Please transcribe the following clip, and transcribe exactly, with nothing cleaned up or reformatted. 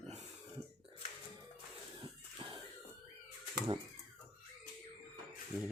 นะครับ